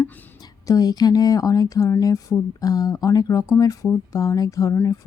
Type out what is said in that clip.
তো এখানে অনেক ধরনের ফুড, অনেক রকমের ফুড বা অনেক ধরনের।